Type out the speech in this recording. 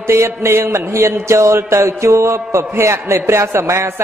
ទៀតនាងមិនហ៊ានចូលទៅជួបពភៈនៃព្រះសម្មា។